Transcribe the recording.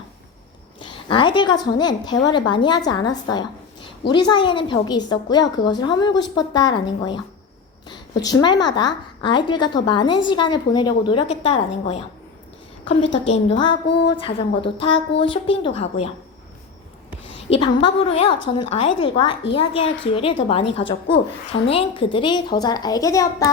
아이들과 저는 대화를 많이 하지 않았어요. 우리 사이에는 벽이 있었고요. 그것을 허물고 싶었다라는 거예요. 주말마다 아이들과 더 많은 시간을 보내려고 노력했다라는 거예요. 컴퓨터 게임도 하고 자전거도 타고 쇼핑도 가고요. 이 방법으로요, 저는 아이들과 이야기할 기회를 더 많이 가졌고 저는 그들이 더 잘 알게 되었다.